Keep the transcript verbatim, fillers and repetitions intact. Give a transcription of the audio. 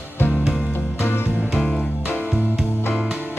(no speech)